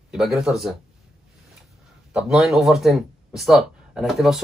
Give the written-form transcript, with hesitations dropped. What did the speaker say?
يبقى greater than. طب 9 over 10، مستر أنا هكتبها.